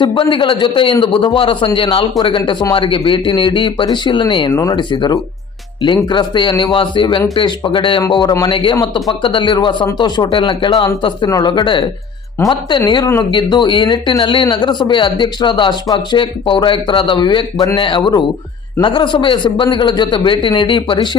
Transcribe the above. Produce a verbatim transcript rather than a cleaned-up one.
ಸಿಬ್ಬಂದಿಗಳ ಜೊತೆ ಇಂದು ಬುಧವಾರ ಸಂಜೆ ನಾಲ್ಕೂವರೆ ಗಂಟೆ ಸುಮಾರಿಗೆ ಭೇಟಿ ನೀಡಿ ಪರಿಶೀಲನೆಯನ್ನು ನಡೆಸಿದರು. ಲಿಂಕ್ ರಸ್ತೆಯ ನಿವಾಸಿ ವೆಂಕಟೇಶ್ ಪಗಡೆ ಎಂಬುವರ ಮನೆಗೆ ಮತ್ತು ಪಕ್ಕದಲ್ಲಿರುವ ಸಂತೋಷ್ ಹೋಟೆಲ್ನ ಕೆಳ ಅಂತಸ್ತಿನೊಳಗಡೆ ಮತ್ತೆ ನೀರು ನುಗ್ಗಿದ್ದು, ಈ ನಿಟ್ಟಿನಲ್ಲಿ ನಗರಸಭೆಯ ಅಧ್ಯಕ್ಷರಾದ ಅಶ್ಫಾಕ್ ಶೇಖ್, ಪೌರಾಯುಕ್ತರಾದ ವಿವೇಕ್ ಬನ್ನೆ ಅವರು ನಗರಸಭೆಯ ಸಿಬ್ಬಂದಿಗಳ ಜೊತೆ ಭೇಟಿ ನೀಡಿ ಪರಿಶೀಲನೆ.